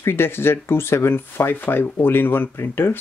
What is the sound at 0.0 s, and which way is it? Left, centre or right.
Speech, left.